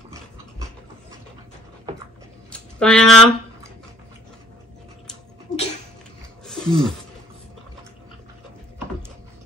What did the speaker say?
Con ăn không? Ừ.